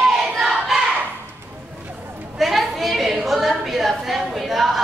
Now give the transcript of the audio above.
Thanksgiving wouldn't be the same without.